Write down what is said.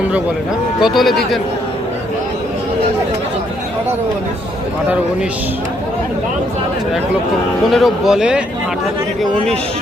15 বলে না? কত হলে দিতেন? 18-19। 1 লক্ষ 15 বলে, 18 থেকে 19।